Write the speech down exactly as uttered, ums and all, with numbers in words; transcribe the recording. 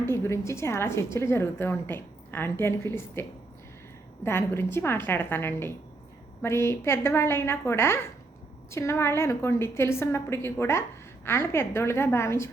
Aunty గురించి చాలా చర్చలు జరుగుతూ ఉంటాయి. ఆంటీ అని పిలిస్తే దాని గురించి మాట్లాడతానండి. మరి పెద్దవాళ్ళైనా కూడా చిన్నవాళ్ళే అనుకోండి, తెలుసున్నప్పటికీ కూడా వాళ్ళని పెద్దోళ్ళుగా భావించి.